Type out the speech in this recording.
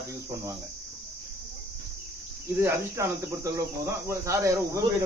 Use பண்ணுவாங்க. இது அதிஷ்டானத்தை பொறுத்தளவு போதும். சார் யாரோ உபபீடம்.